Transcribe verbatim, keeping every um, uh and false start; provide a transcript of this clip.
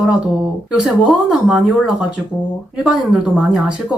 더라도 요새 워낙 많이 올라가지고 일반인들도 많이 아실 것.